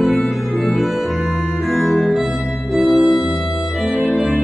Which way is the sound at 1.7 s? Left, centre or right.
Centre.